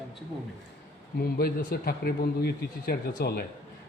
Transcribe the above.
आमची भूमिका आहे. मुंबईत जसं ठाकरे बंधू युतीची चर्चा चालू आहे.